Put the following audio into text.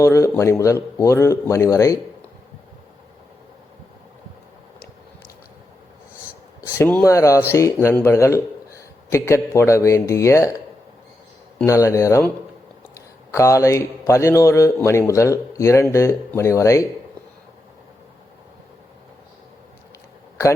மணி முதல் 1 மணி வரை. சிம்ம ராசி நண்பர்கள் டிக்கெட் போட வேண்டிய நல்ல நேரம் காலை 11 மணி முதல் 2 மணி வரை.